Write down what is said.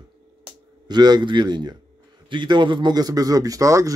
Że jak dwie linie. Dzięki temu na przykład mogę sobie zrobić tak, że